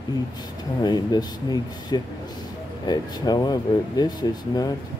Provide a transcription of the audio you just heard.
Each time the snake sheds. However, this is not